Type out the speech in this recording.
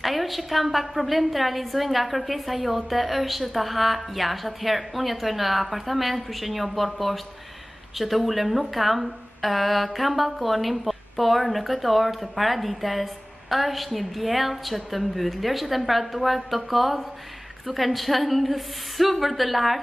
Ajo që kam pak problem të realizoj nga kërkesa jote është që të ha jashtë. Atëherë unë jetoj në apartament, kështu që një oborr poshtë që të ulem nuk kam, kam balkonin, por në këtë orë të paradites është një diell që të mbyt. Lërë që temperaturat këto kohë këtu kanë qenë super të lartë.